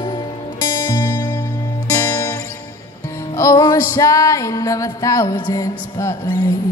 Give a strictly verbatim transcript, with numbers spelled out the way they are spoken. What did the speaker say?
Oh, the shine of a thousand spotlights.